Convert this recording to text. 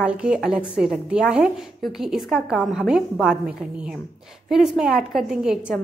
के अलग से रख दिया है क्योंकि इसका काम हमें बाद में करनी है। फिर इसमें ऐड कर देंगे 1 चम्मच।